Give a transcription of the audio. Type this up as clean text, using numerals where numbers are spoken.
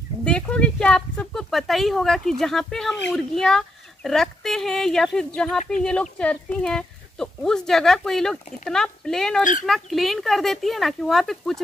देखोगे क्या आप सबको पता ही होगा कि जहाँ पे हम मुर्गियाँ रखते हैं या फिर जहाँ पे ये लोग चरती हैं तो उस जगह को ये लोग इतना प्लेन और इतना क्लीन कर देती है ना कि वहाँ पे कुछ।